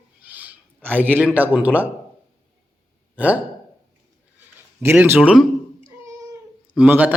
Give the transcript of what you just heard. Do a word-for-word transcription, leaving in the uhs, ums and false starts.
आई गेली ना टाकून तुला? हा, गेली ना सोडून मग आता.